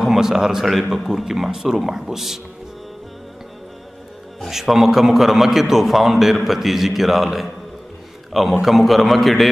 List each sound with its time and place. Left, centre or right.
0.0 s a man's voice: centre
4.5 s a man's voice: centre